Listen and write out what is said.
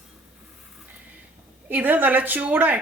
ഇത് നല്ല ചൂടായിട്ട്.